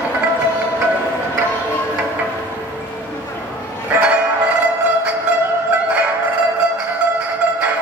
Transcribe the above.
(no speech)